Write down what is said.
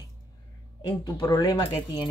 En tu problema que tienes.